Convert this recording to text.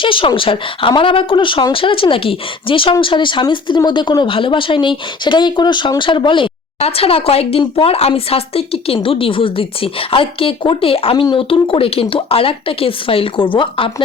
সংসার? আমার আবার কোনো সংসার আছে নাকি? যে সংসারে স্বামী স্ত্রীর মধ্যে কোনো ভালোবাসাই নেই, সেটাকে কোনো সংসার বলে? তাছাড়া কয়েকদিন পর আমি স্বস্তিককে কিন্তু ডিভোর্স দিচ্ছি, আর কে কোর্টে আমি নতুন করে কিন্তু আর একটা কেস ফাইল করবো। আপনার।